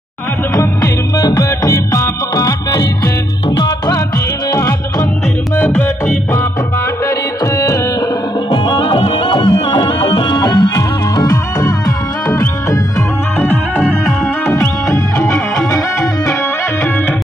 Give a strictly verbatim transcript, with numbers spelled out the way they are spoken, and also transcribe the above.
आज मंदिर में बैठी पाप काटरी छे, माता जीण आज मंदिर में बैठी पाप काटरी छे।